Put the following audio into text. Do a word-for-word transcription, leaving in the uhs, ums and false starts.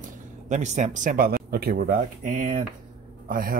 Let me stand, stand by. Okay, we're back, and I have.